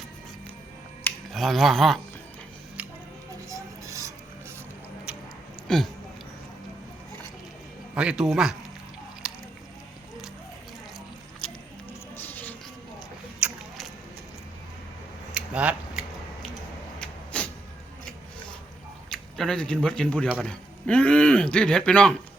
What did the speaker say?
ฮ้อนฮ้อนฮ้อน ผักอีตู่มา บาด เจ้าได้จะกินเบิดกินผู้เดียวกันนะ ที่เด็ดพี่น้อง